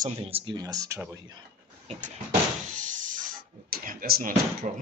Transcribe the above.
Something is giving us trouble here. Okay, that's not a problem.